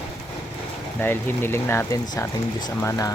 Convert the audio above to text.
Dahil hiniling natin sa ating Diyos Ama na